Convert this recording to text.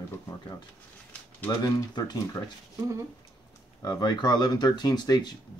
My bookmark out. 11:13, correct? Mm-hmm. Vayikra 11:13 states,